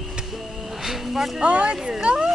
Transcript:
Oh, it's gone.